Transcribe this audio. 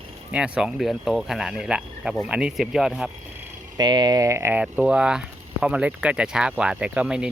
เนี่ย2 เดือนโตขนาดนี้ละครับผมอันนี้เสียบยอดนะครับ แต่ตัวเพาะเมล็ดก็จะช้ากว่า แต่ก็ไม่ได้